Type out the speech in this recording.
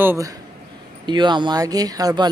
यो हम आगे और।